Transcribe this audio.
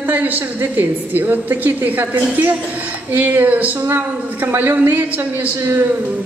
Пам'ятаю ще в дитинстві, от такі ті хатинки, і що вона така мальовнича між.